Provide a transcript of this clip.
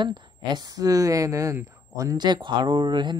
S에는 언제 괄호를 했.